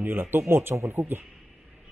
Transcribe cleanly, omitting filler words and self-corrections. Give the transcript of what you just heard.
Như là top 1 trong phân khúc rồi.